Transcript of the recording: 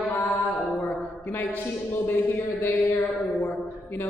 Or you might cheat a little bit here or there, or, you know,